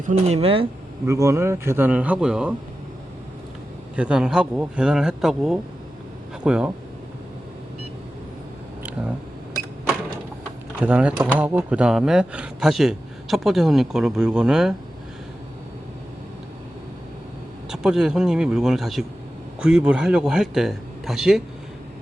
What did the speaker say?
손님의 물건을 계산을 하고요. 계산을 하고 계산을 했다고 하고요. 자, 계산을 했다고 하고 그 다음에 다시 첫 번째 손님 거를 물건을 첫 번째 손님이 물건을 다시 구입을 하려고 할 때 다시.